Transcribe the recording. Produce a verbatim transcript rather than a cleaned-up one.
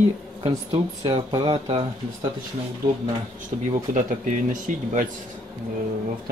И конструкция аппарата достаточно удобна, чтобы его куда-то переносить, брать в